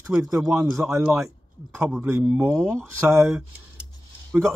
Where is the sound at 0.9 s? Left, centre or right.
Centre.